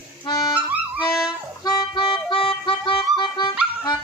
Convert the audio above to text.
(no speech)